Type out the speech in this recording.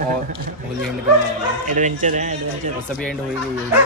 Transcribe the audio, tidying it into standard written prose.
और होली एंड करने वाले हैं। एडवेंचर है, एडवेंचर। और सभी एंड हो ही गई होली।